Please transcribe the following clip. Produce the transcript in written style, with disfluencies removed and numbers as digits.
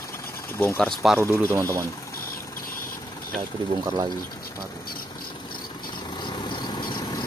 Dibongkar separuh dulu teman-teman. Setelah itu dibongkar lagi separuh.